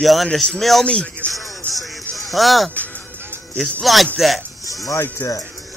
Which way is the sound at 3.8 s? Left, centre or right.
Centre.